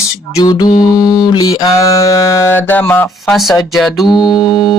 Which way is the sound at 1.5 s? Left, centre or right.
Left.